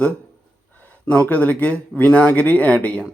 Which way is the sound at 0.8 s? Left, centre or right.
Left.